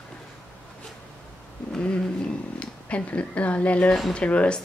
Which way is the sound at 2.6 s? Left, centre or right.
Left.